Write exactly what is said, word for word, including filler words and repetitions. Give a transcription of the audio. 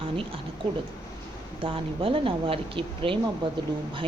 అని అనకూడదు. దాని వలన వారికి ప్రేమ బదులు భయం.